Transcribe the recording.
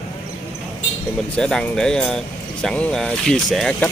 Thì mình sẽ đăng để sẵn chia sẻ cách.